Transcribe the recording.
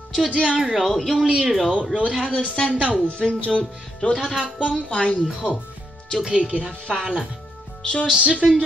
就这样揉，用力揉，揉它个3到5分钟，揉到它光滑以后，就可以给它发了。说10分钟。